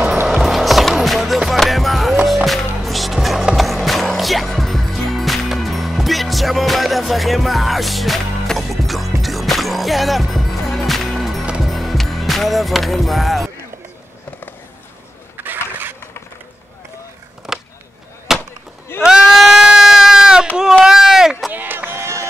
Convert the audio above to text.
I'm a motherfucking Martian. Yeah. Bitch, I'm a motherfucking Martian. I'm a goddamn god. Yeah, no. Motherfucking Martian. Ah, boy!